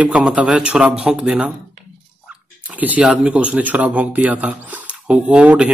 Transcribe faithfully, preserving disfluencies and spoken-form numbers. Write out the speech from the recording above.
का मतलब है छुरा भोंक देना। किसी आदमी को उसने छुरा भोंक दिया था। Who owed.